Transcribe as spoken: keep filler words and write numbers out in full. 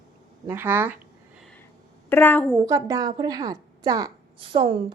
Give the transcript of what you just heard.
นะคะ ราหูกับดาวพฤหัสจะส่ง